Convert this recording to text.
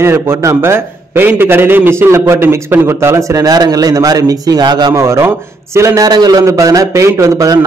போட்டு நம்ம பெயிண்ட் கடையிலேயே மிஷினில் போட்டு மிக்ஸ் பண்ணி கொடுத்தாலும் சில நேரங்களில் இந்த மாதிரி மிக்சிங் ஆகாமல் வரும். சில நேரங்கள் வந்து பார்த்தீங்கன்னா பெயிண்ட் வந்து பார்த்தீங்கன்னா.